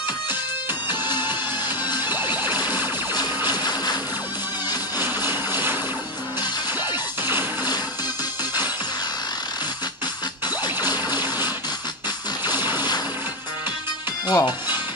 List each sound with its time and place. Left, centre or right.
2.0 s music: right
3.2 s a sound: left
4.9 s a sound: right
11.1 s music: right
12.5 s music: right
14.2 s speech: left